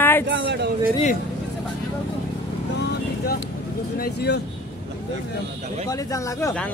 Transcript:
कहाँबाट हो फेरि? एकदम ठिक छ, सुनाइसियो। कलेज जान लाग्यो?